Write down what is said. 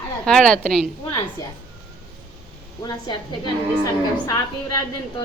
3:30. 3:45, 3:45 થઈ ગયા ને દિશાને કે સા પીવરાવ દે ને તો.